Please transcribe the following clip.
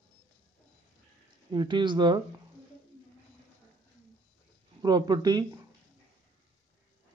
It is the property.